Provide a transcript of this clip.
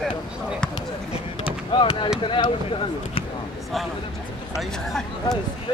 أنا.